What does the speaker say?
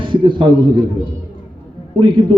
সিটে 6 বছর জেল খেটেছেন উনি, কিন্তু।